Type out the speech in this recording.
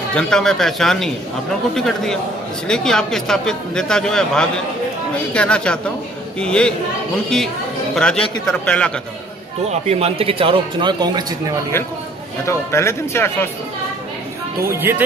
जनता में पहचान नहीं है, आपने उनको टिकट दिया, इसलिए कि आपके स्थापित नेता जो है भाग है। मैं ये कहना चाहता हूँ कि ये उनकी पराजय की तरफ पहला कदम है। तो आप ये मानते कि चारों उपचुनाव कांग्रेस जीतने वाली है? बिल्कुल, मैं तो पहले दिन से आश्वस्त हूँ। तो ये थे।